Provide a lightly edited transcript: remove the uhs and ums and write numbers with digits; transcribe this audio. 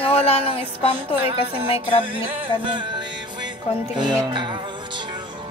Wala nang Spam to eh kasi may crab meat ka na. Konting meat. Kaya.